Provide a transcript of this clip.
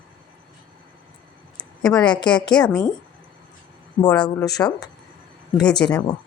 এবার একে একে আমি বড়াগুলো সব ভেজে নেব।